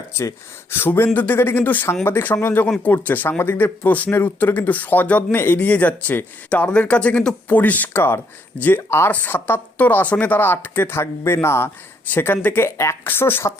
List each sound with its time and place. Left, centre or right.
0.2 s speech: left
13.1 s speech: left